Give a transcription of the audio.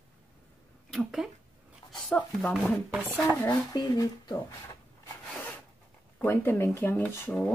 Ok, so vamos a empezar rapidito. Cuéntenme qué han hecho.